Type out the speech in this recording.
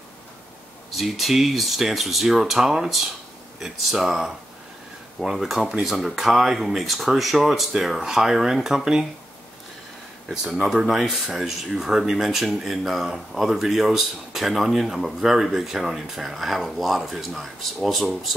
ZT stands for Zero Tolerance. It's one of the companies under Kai who makes Kershaw. It's their higher end company. It's another knife, as you've heard me mention in other videos, Ken Onion. I'm a very big Ken Onion fan. I have a lot of his knives. Also